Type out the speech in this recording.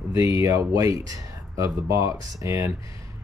The weight of the box, and